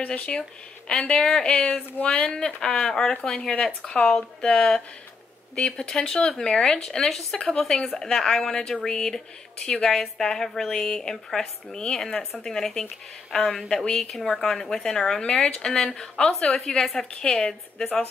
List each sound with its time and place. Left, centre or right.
0.0 s a woman's voice: left